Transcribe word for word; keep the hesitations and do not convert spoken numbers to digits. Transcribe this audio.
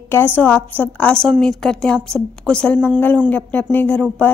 कैसे हो आप सब? आशा उम्मीद करते हैं आप सब कुशल मंगल होंगे अपने अपने घरों पर।